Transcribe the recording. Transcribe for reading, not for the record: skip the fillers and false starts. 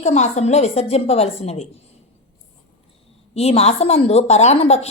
మాసంలో విసర్జింపవలసినవి. ఈ మాసమందు పరాన్నభక్ష.